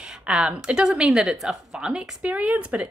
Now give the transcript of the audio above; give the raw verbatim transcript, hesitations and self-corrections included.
Um, it doesn't mean that it's a fun experience, but it